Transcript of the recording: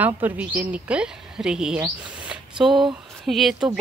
पर भी ये निकल रही है। सो ये तो।